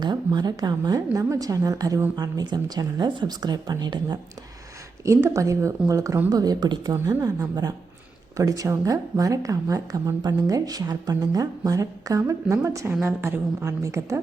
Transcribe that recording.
மறக்காமல் நம்ம சேனல் அறிவோம் ஆன்மீகம் சேனலை சப்ஸ்கிரைப் பண்ணிவிடுங்க. இந்த பதிவு உங்களுக்கு ரொம்பவே பிடிக்கும்னு நான் நம்புகிறேன். பிடிச்சவங்க மறக்காமல் கமெண்ட் பண்ணுங்கள், ஷேர் பண்ணுங்கள். மறக்காமல் நம்ம சேனல் அறிவோம் ஆன்மீகத்தை.